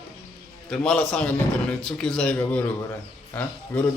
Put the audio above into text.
तर मला सांगा मित्रांनो, चुकीचं आहे का बरोबर आहे? हां, गरोदर.